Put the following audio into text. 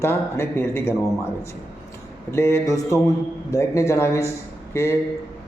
અને ક્રિમિનાલિટી ગણવામાં આવે છે. એટલે દોસ્તો, હું દરેકને જણાવીશ કે.